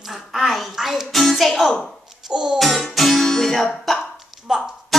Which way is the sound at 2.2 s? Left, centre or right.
Centre.